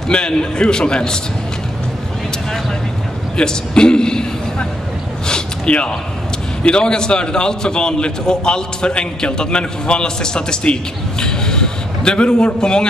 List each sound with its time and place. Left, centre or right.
0.1 s a man's voice: left
3.3 s a man's voice: left
5.3 s a sound: left
6.6 s a man's voice: left